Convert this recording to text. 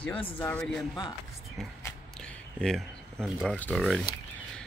Yours is already unboxed. Yeah, unboxed already.